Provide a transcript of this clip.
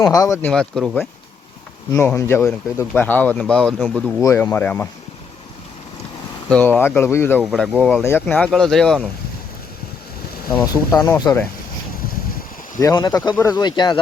હું હાવજની વાત કરું ભાઈ, નો સમજાવે ને કહી દઉં કે ભાઈ હાવજ ને બાવત ને એવું બધું હોય અમારે આમાં. તો આગળ વયું જવું પડે ગોવાળ ને એકને આગળ જ રહેવાનું, આમાં છૂટા ન સરે. દેહોને તો ખબર જ હોય ક્યાં.